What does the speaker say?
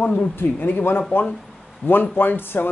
√3 यानी कि 1/1.7।